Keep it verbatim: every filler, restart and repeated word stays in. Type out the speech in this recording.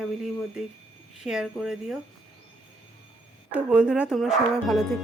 ফ্যামিলির মধ্যে শেয়ার করে দিও। তো বন্ধুরা, তোমরা সবাই ভালো থেকো।